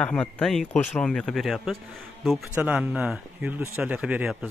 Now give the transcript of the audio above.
Shaxmatdan qo'shrombek qilib beryapmiz. Do'ppichalarni yulduzchalik qilib beryapmiz.